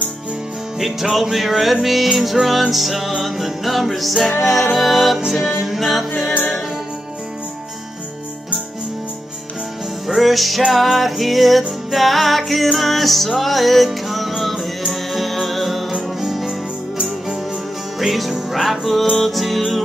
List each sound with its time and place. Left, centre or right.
1.3 s music: centre
2.4 s music: right
2.7 s music: centre
10.0 s music: centre
17.9 s music: centre